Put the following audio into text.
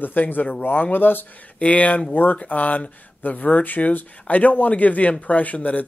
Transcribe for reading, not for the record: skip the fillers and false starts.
The things that are wrong with us and work on the virtues. I don't want to give the impression that